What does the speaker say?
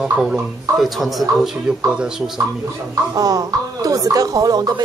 喉咙被穿刺过去，又挂在树上面。哦，肚子跟喉咙都被。